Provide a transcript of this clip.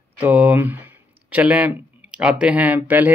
तो चलें आते हैं पहले।